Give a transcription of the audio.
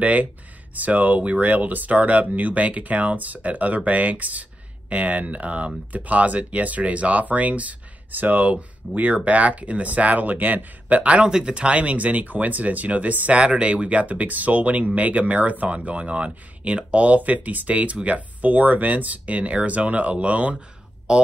So we were able to start up new bank accounts at other banks and deposit yesterday's offerings. So we are back in the saddle again. But I don't think the timing's any coincidence. You know, this Saturday, we've got the big Soul Winning Mega Marathon going on in all 50 states. We've got 4 events in Arizona alone. All